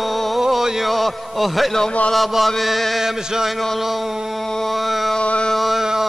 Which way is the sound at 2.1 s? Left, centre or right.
Centre.